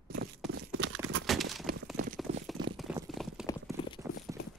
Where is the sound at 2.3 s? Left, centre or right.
Right.